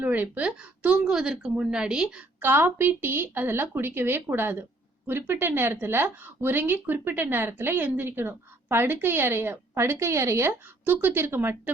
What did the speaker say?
உழைப்பு. தூங்குவதற்கு முன்னாடி காபி, டீ அதெல்லாம் குடிக்கவே கூடாது. குறிப்பிட்ட நேரத்துல உறங்கி குறிப்பிட்ட நேரத்துல எந்திரிக்கணும். படுக்கை அறைய தூக்கத்திற்கு மட்டும்.